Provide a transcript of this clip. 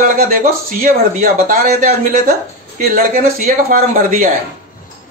लड़का देखो सीए भर दिया, बता रहे थे आज मिले थे कि लड़के ने सीए का फार्म भर दिया है।